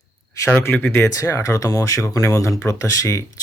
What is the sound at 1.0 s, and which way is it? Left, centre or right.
Speech, left.